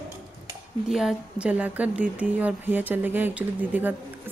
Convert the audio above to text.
दिया जलाकर दीदी और भैया चले गए। एक्चुअली दीदी का।